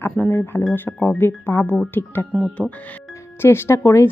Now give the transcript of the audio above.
আপনাদের ভালোবাসা কবে পাবো ঠিকঠাক মতো, চেষ্টা করেই।